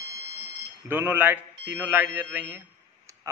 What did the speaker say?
दोनों लाइट, तीनों लाइट जल रही हैं।